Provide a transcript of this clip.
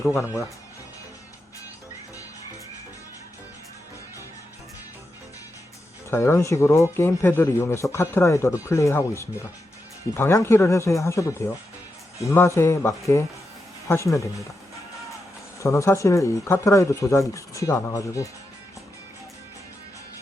어디로 가는 거야? 자, 이런 식으로 게임패드를 이용해서 카트라이더를 플레이하고 있습니다. 이 방향키를 해서 하셔도 돼요. 입맛에 맞게 하시면 됩니다. 저는 사실 이 카트라이더 조작이 익숙치가 않아가지고.